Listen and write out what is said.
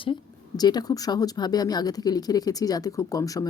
যেটা খুব সহজভাবে আমি আগে থেকে লিখে রেখেছি যাতে খুব কম সময়।